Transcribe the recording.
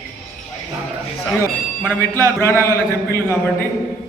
మనం ఎట్లా పురాణాలలో చెప్పిండ్రు కాబట్టి.